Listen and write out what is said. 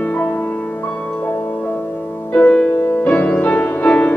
(no speech)